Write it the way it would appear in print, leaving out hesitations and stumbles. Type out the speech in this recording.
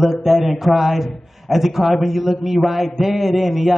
Looked at and cried. As he cried when he looked me right dead in the eye.